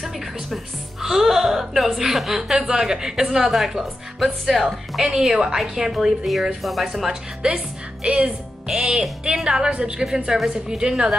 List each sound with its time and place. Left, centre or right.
0.0 s music: centre
1.0 s a woman's voice: centre
5.0 s a woman's voice: centre
7.4 s a woman's voice: right
9.9 s a woman's voice: centre